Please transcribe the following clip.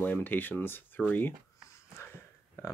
Lamentations 3.